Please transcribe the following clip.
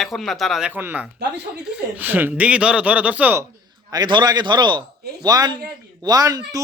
এখন না, তারা এখন না। ভাবি ছবি দিছেন? দেখি, ধরো ধরো, ধরছো? আগে ধরো, আগে ধরো। 1 1 2।